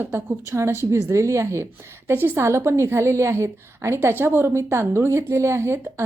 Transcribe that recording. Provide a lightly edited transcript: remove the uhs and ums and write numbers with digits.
शकता खूप छान अशी भिजलेली आहे, त्याची सालं पण निघालेली आहेत आणि त्याच्याबरोबर मी तांदूळ घेतलेले आहेत.